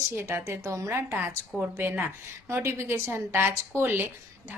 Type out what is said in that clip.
সেটাতে তোমরা টাচ করবে না। নোটিফিকেশান টাচ করলে।